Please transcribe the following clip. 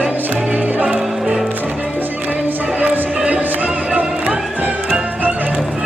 시리롱 시근 시근 시근 시근 시리롱.